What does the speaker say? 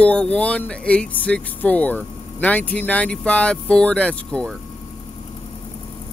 41864, 1995 Ford Escort.